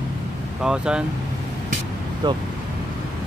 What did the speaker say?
Kawasan tu.